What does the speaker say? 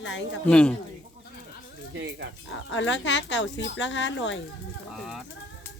หลายกับ เอาราคา90ราคา100 อ๋อ